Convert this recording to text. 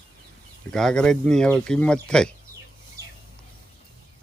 કાંકરેજની હવે કિંમત થઈ.